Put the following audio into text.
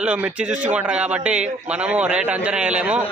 వాళ్ళు మిర్చి చూసి కొంటారు కాబట్టి మనము రేట్ అంచనా వేయలేము.